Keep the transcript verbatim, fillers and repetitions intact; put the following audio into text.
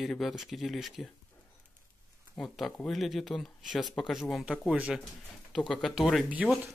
Ребятушки, делишки. Вот так выглядит он. Сейчас покажу вам такой же, только который бьет.